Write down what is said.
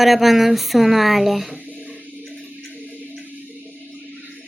Arabanın son hali.